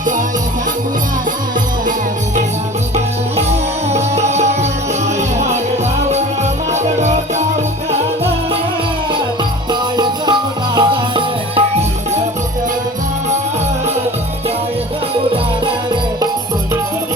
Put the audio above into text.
काय सांगू दादा, मुलगा फुटला. आई मागे धावून माझा डोका उठाला. काय सांगू दादा, मुलगा फुटला. काय सांगू दादा, मुलगा.